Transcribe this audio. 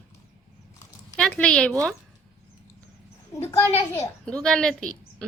ક્યાંથી લઈ આવ્યો? દુકાને છે. દુકાનેથી.